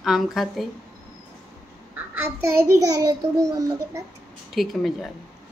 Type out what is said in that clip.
आम खाते। आप चाय भी डालो तुम मम्मा के पास। ठीक है, मैं जा रही हूँ।